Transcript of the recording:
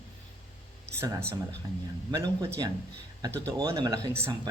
Sa nasa Malacanang. Malungkot yan. At totoo na malaking sampal.